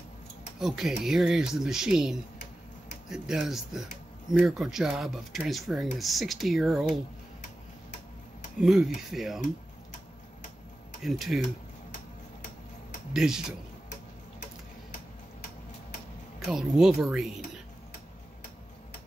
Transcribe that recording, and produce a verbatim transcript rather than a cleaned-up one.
Okay, here is the machine that does the miracle job of transferring the sixty-year-old movie film into digital, called Wolverine.